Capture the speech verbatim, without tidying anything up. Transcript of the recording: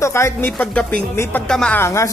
Kahit may pagka-pink, may pagkamaangas.